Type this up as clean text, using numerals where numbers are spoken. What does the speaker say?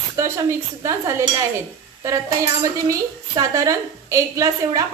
तर अशा मिक्स सुद्धा झालेल्या आहेत. तर आता यामध्ये मी साधारण 1 ग्लास एवढा